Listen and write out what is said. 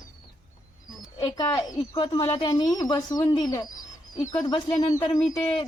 एका इकोत मला त्यांनी बसवून दिलं. इकोत बसल्यानंतर मी ते.